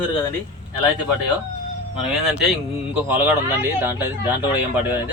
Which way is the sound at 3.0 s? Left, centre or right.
Centre.